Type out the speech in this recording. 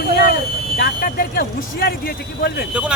ডাক্তারদেরকে হুঁশিয়ারি দিয়েছে, কি বলবেন? দেখুন।